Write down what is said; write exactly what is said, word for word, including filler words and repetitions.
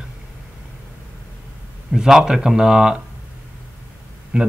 Завтраком на, на.